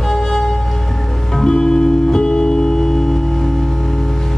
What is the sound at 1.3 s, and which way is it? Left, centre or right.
Music, left.